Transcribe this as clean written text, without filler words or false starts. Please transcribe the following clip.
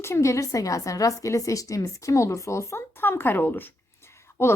Kim gelirse gelsin, rastgele seçtiğimiz kim olursa olsun tam kare olur.